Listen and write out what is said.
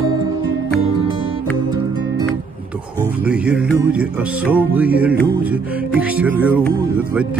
Духовные люди, особые люди, их сервируют в отдельном.